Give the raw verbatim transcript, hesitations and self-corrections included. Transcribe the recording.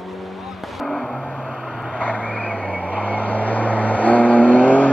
(no speech)